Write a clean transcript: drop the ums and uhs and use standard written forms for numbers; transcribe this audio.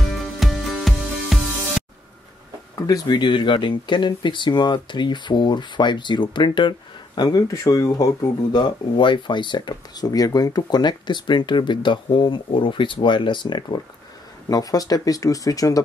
Today's video is regarding Canon Pixma 3450 printer. I'm going to show you how to do the Wi-Fi setup. So we are going to connect this printer with the home or office wireless network. Now first step is to switch on the